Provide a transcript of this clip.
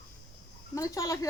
মানে চলাফেরা।